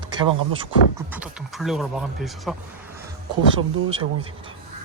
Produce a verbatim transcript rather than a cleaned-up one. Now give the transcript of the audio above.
개방감도 좋고 루프도 좀 블랙으로 마감되어 있어서 고급스러움도 제공이 됩니다.